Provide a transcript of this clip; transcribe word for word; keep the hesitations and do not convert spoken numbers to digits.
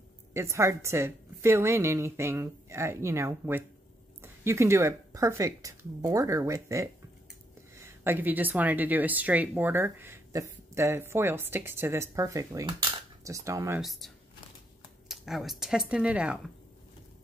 It's hard to fill in anything, uh, you know, with, you can do a perfect border with it. Like if you just wanted to do a straight border, the, the foil sticks to this perfectly. Just almost, I was testing it out.